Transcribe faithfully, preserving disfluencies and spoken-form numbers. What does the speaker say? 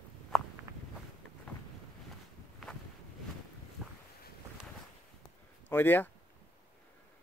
おいでや。